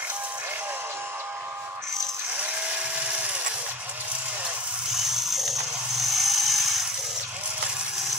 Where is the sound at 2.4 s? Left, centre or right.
Right.